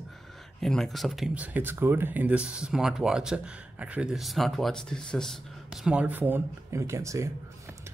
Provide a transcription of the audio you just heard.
In Microsoft Teams. It's good in this smartwatch. Actually, this is not watch, this is a small phone, we can say.